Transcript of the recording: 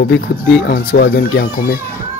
वो भी खुद भी आंसू आ गए उनकी आंखों में।